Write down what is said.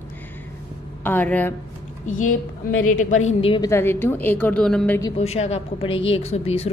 और ये मैं रेट एक बार हिंदी में बता देती हूँ। 1 और 2 नंबर की पोशाक आपको पड़ेगी 120।